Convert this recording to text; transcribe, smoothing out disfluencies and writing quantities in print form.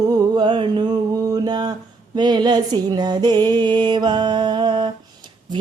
అణువున వెలసిన దేవా.